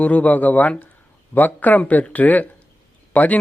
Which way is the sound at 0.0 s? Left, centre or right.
Left.